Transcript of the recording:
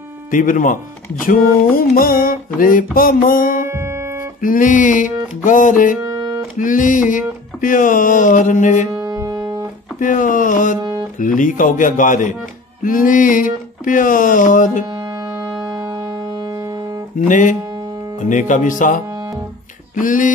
तीव्र मा झूमा रे पमा ली गा रे ली प्यार ने प्यार, ली का हो गया गा रे, ली प्यार ने, ने का भी सा, ली।